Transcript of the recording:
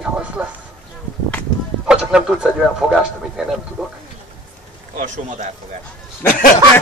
Harc lesz. Ha csak nem tudsz egy olyan fogást, amit én nem tudok. Alsó madárfogás.